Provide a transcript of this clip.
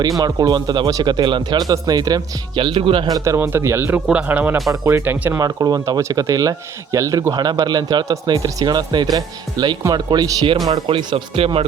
Worry ಮಾಡ್ಕೊಳ್ಳುವಂಥದ್ದು ಅವಶ್ಯಕತೆ ಇಲ್ಲ ಅಂತ ಹೇಳ್ತಾ ಸ್ನೇಹಿತರೆ, ಎಲ್ರಿಗೂ ನಾನು ಹೇಳ್ತಾ ಇರುವಂಥದ್ದು, ಎಲ್ಲರೂ ಕೂಡ ಹಣವನ್ನು ಪಡ್ಕೊಳ್ಳಿ, ಟೆನ್ಷನ್ ಮಾಡ್ಕೊಳ್ಳುವಂಥ ಅವಶ್ಯಕತೆ ಇಲ್ಲ. ಎಲ್ರಿಗೂ ಹಣ ಬರಲಿ ಅಂತ ಹೇಳ್ತಾ ಸ್ನೇಹಿತರೆ, ಸಿಗೋಣ ಸ್ನೇಹಿತರೆ. ಲೈಕ್ ಮಾಡ್ಕೊಳ್ಳಿ, ಶೇರ್ ಮಾಡ್ಕೊಳ್ಳಿ, ಸಬ್ಸ್ಕ್ರೈಬ್ ಮಾಡ್ಕೊಳ್ಳಿ.